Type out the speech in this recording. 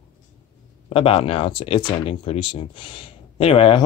About now, it's ending pretty soon. Anyway, I hope.